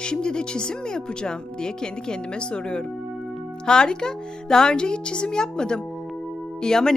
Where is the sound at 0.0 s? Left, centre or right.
Left.